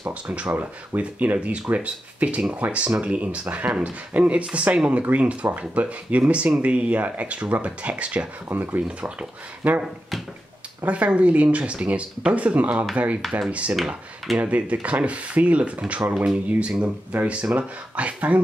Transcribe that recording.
Xbox controller with, you know, these grips fitting quite snugly into the hand. And it's the same on the GreenThrottle, but you're missing the extra rubber texture on the GreenThrottle. Now, what I found really interesting is both of them are very, very similar. You know, the kind of feel of the controller when you're using them, very similar. I found